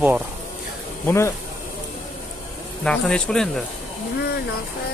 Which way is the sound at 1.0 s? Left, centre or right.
Centre.